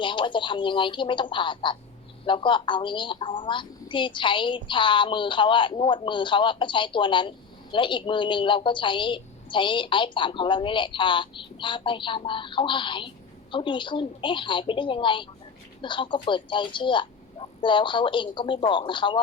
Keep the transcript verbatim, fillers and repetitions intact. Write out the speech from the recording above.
แล้วว่าจะทำยังไงที่ไม่ต้องผ่าตัด แล้วก็เอาอย่างเงี้ยเอาว่าที่ใช้ทามือเขาอะนวดมือเขาอะก็ใช้ตัวนั้น และอีกมือหนึ่งเราก็ใช้ใช้ไอซ์สามของเรานี่แหละทาทาไปทามาเขาหายเขาดีขึ้น เอ๊ะหายไปได้ยังไง แล้วเขาก็เปิดใจเชื่อ แล้วเขาเองก็ไม่บอกนะคะว่า